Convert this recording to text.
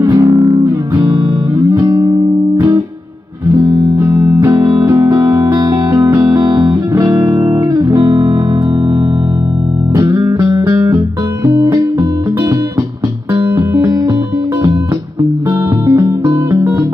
(no speech)